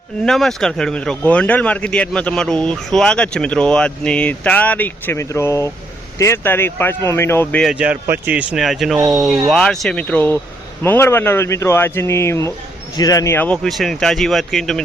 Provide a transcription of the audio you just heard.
નમસ્કાર ખેડૂત મિત્રો, ગોંડલ માર્કેટ યાર્ડમાં તમારું સ્વાગત છે. મિત્રો, આજની તારીખ છે મિત્રો 13 તારીખ, પાંચમો મહિનો 2025ને આજનો વાર છે મિત્રો મંગળવારના રોજ. મિત્રો, આજની જીરાની આવક વિશેની તાજી વાત કરીએ તો.